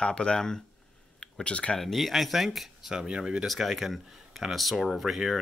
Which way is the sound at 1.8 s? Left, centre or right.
Centre.